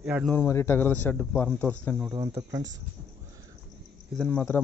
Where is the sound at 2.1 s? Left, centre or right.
Centre.